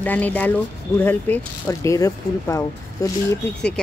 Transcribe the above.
दाने डालो गुड़हल पे और ढेरों फूल पाओ। तो डीएपी से क्या।